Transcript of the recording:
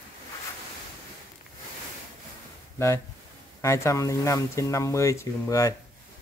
Đây, 205 trên 50 trừ 10.